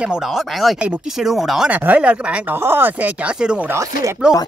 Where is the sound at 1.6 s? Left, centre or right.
Right.